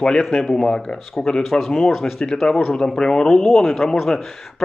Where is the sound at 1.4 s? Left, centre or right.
Centre.